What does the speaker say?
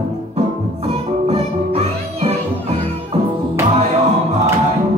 My oh my.